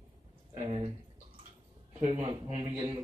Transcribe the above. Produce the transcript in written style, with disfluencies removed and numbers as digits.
And pretty much when we get in the